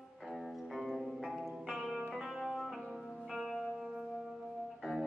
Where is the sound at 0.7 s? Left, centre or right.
Centre.